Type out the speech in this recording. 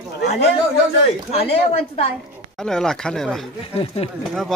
Ale, ale, wan chidai. Khane la, khane la.